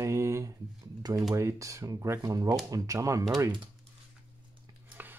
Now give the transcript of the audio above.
Dwyane Wade, Greg Monroe und Jamal Murray.